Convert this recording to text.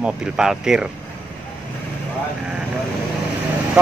Mobil parkir. Nah.